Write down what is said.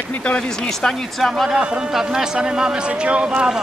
Všechny televizní stanice a Mladá fronta Dnes a nemáme se čeho obávat.